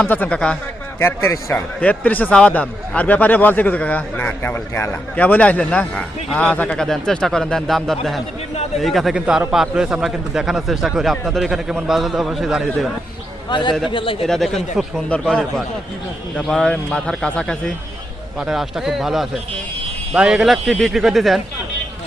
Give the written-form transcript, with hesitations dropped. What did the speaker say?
দাম চাচ্ছেন কাকা? 3300। 3300 চাওয়া দাম। আর ব্যাপারে বলছে কিছু কাকা? না, কেবল খেয়ালাম। কে বলে আসলেন না? হ্যাঁ। আচ্ছা কাকা, দেন চেষ্টা করেন, দেন দাম দর দেখেন। এই কাছে কিন্তু আরো পাট রয়েছে, আমরা কিন্তু দেখানোর চেষ্টা করি। আপনাদের এখানে কেমন বাজার অবশ্যই জানিয়ে দেবেন। এটা দেখেন খুব সুন্দর কোয়ালিটির পাট, এটা প্রায় মাথার কাছাকাছি, পাটের আঁশটা খুব ভালো আছে। ভাই এগুলা কি বিক্রি করে দিয়েছেন?